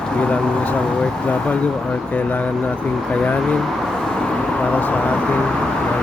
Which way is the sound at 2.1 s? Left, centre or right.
Left.